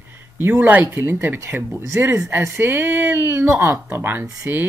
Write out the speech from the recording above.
You like اللي انت بتحبه. There is a sale نقط، طبعا sale.